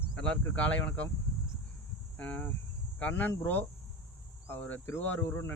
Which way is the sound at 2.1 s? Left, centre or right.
Left.